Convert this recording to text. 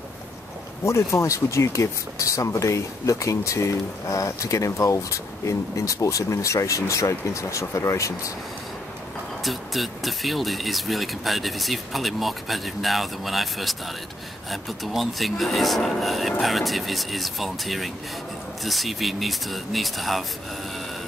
What advice would you give to somebody looking to get involved in sports administration stroke international federations? The field is really competitive. It's even probably more competitive now than when I first started. But the one thing that is imperative is volunteering. The CV needs to have